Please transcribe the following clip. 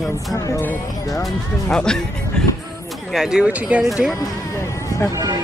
Oh. You gotta do what you gotta do.